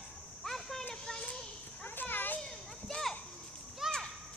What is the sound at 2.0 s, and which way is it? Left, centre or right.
Children playing, left.